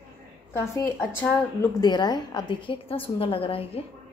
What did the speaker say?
काफ़ी अच्छा लुक दे रहा है। आप देखिए कितना सुंदर लग रहा है ये।